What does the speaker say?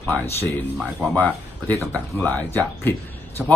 Chain หมายความว่าประเทศต่างๆ ทั้งหลายจะผิดเฉพาะ